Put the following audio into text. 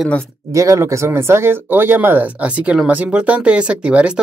Nos llegan lo que son mensajes o llamadas, así que lo más importante es activar esta